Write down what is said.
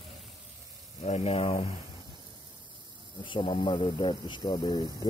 Right now, I'm showing my mother that the strawberry is good.